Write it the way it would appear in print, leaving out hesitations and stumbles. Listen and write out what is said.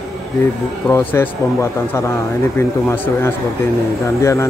Di proses pembuatan sarang. Ini pintu masuknya seperti ini, dan dia